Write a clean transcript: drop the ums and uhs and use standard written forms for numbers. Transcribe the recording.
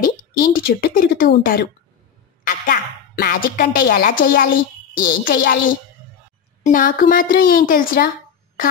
ఇంటి చుట్టూ తిరుగుతూ ఉంటారు. అక్క, మ్యాజిక్ అంటే ఎలా చెయ్యాలి? ఏం చెయ్యాలి? నాకు మాత్రం ఏం తెలుసురా.